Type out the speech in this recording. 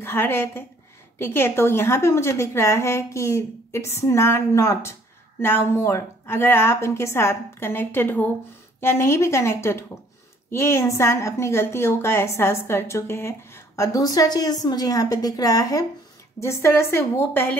दिखा रहे थे, ठीक है। तो यहाँ पे मुझे दिख रहा है कि it's not now more. अगर आप इनके साथ कनेक्टेड हो या नहीं भी कनेक्टेड हो, ये इंसान अपनी गलतियों का एहसास कर चुके हैं। और दूसरा चीज़ मुझे यहाँ पे दिख रहा है, जिस तरह से वो पहले